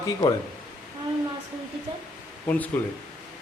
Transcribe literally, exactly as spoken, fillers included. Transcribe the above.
কি করেন? আমার মা স্কুল টিচার। কোন স্কুলে?